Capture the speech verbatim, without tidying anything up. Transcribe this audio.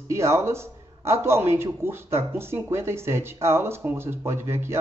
E aulas. Atualmente o curso está com cinquenta e sete aulas, como vocês podem ver aqui.